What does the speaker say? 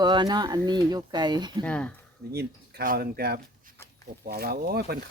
เนาะอันนี้อยู่ไกล จ้า ได้ยินข่าวตั้งแต่ โอปอว่าโอ้ยเพิ่น